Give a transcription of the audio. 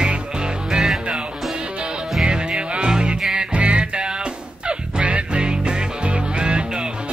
Neighborhood Vandal, giving you all you can handle. Friendly neighborhood vandal.